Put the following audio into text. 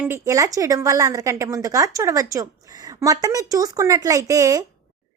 ఇలా చేయడం వల్ల అందరికంటే ముందుగా చూడవచ్చు. మొత్తం మీద చూసుకున్నట్లయితే.